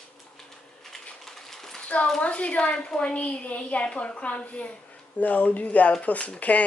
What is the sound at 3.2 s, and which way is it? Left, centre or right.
A woman's voice, left.